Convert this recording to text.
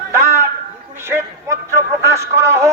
তার শ্বেতপত্র প্রকাশ করা হোক।